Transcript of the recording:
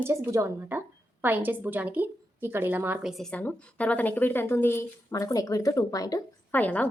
Inches భుజం అనమాట. 5 inches భుజానికి ఇక్కడ ఇలా మార్క్ వేసేసాను. తర్వాత నెక్ విడ్త్ ఎంత ఉంది మనకు? నెక్ విడ్త్ 2.5 అలా.